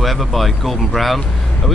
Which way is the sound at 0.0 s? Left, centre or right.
Centre.